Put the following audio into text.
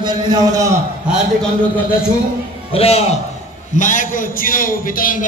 गरिदिन हुन हार्दिक अनुरोध गर्दछु र मायाको चिनो वितरण।